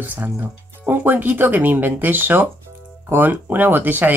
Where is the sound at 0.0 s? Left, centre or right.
Right.